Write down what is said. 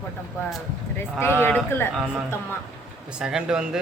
போட்டோம்ப்பா. ரெஸ்டே எடுக்கல சுத்தமா. இப்போ செகண்டு வந்து.